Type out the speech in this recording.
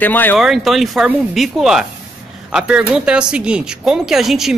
É maior, então ele forma um bico lá. A pergunta é a seguinte: como que a gente